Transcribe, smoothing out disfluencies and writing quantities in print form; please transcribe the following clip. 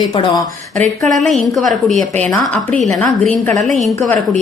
தேவைப்படும். ரெட் கலர்ல இங்கு வரக்கூடிய பேனா, அப்படி இல்லைன்னா கிரீன் கலர்ல இங்கு வரக்கூடிய.